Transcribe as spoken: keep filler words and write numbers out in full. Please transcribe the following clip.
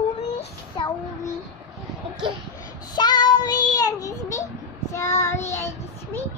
Sorry. Okay. Sorry, and it's me. Sorry, and it's me.